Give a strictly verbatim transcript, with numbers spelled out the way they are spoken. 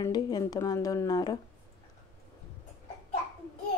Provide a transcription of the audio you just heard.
ఎంతమంది ఉన్నారో.